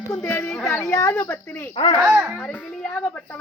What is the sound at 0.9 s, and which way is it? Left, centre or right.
Speech, left.